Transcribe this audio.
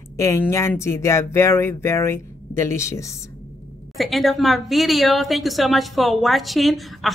Eenyandi. They are very, very delicious. That's the end of my video. Thank you so much for watching. I